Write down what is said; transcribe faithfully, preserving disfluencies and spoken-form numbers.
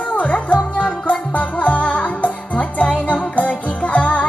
ระทมย้อนคนปากหวานหัวใจน้องเคยพิการ